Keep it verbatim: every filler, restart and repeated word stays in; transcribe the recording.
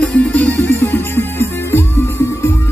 (no speech)